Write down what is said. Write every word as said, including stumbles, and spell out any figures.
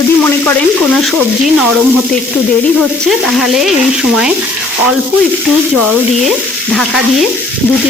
যদি মনে করেন কোনো সবজি নরম হতে একটু দেরি হচ্ছে, তাহলে এই সময় অল্প একটু জল দিয়ে ঢাকা দিয়ে দু।